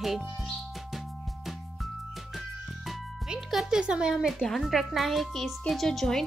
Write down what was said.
है। जॉइंट करते समय हमें ध्यान रखना है कि इसके जो जॉइंट